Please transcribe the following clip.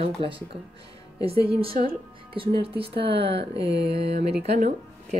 Un clásico. Es de Jim Shore, que es un artista americano que